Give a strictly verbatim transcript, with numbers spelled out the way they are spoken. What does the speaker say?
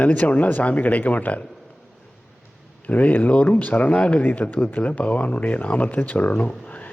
நினச்சோன்னா சாமி கிடைக்க மாட்டார். எனவே எல்லோரும் சரணாகதி தத்துவத்தில் பகவானுடைய நாமத்தை சொல்லணும்.